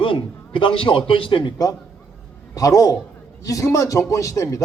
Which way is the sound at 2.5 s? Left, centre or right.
Left.